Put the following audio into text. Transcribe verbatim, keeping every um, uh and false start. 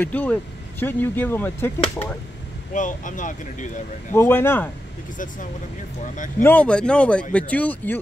Do it. Shouldn't you give them a ticket for it? Well, I'm not going to do that right now. Well, why not? Because that's not what I'm here for. I'm actually No, but no, but but you you.